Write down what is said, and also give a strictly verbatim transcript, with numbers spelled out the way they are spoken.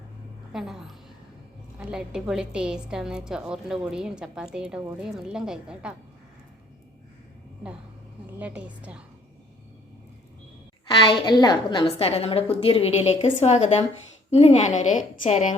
കണ്ടോ, നല്ല അടിപൊളി ടേസ്റ്റാണ്. ചോറിന്റെ കൂടെയും ചപ്പാത്തിയുടെ കൂടെയും എല്ലാം കഴിക്കാം കേട്ടോ. കണ്ടോ, നല്ല ടേസ്റ്റാണ്. ഹായ്, എല്ലാവർക്കും നമസ്കാരം. നമ്മുടെ പുതിയൊരു വീഡിയോയിലേക്ക് സ്വാഗതം. ഇന്ന് ഞാനൊരു ചെരങ്ങ.